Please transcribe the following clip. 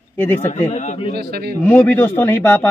ये देख सकते हैं मुंह भी दोस्तों नहीं।